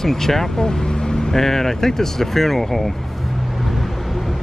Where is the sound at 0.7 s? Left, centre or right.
Left.